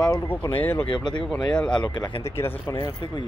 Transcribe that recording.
Hablo con ella, lo que yo platico con ella, a lo que la gente quiere hacer con ella, me explico. Y